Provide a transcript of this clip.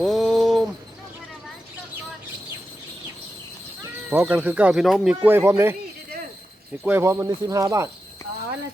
ผม พอกันคือเก้าพี่น้องมีกล้วยพร้อมเลย มีกล้วยพร้อมมันนี่15 บาท อ๋อ.